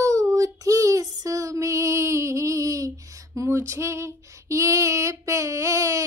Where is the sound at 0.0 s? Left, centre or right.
Right.